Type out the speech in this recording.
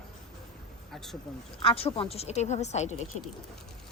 850। 850। এটা এইভাবে সাইডে রেখে দিই।